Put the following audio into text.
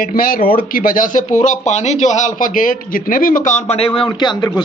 में रोड की वजह से पूरा पानी जो है अल्फा गेट जितने भी मकान बने हुए हैं उनके अंदर घुस।